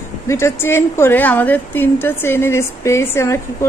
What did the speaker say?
দুইটা চেন করে আমাদের তিনটা চেনের স্পেসে আমরা কি করব?